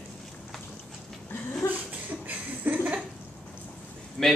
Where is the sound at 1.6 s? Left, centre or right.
Left.